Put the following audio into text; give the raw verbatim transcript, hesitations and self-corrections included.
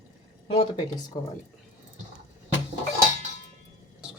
మూత పెట్టేసుకోవాలి.